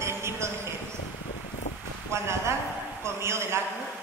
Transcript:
Del libro de Génesis. Cuando Adán comió del árbol,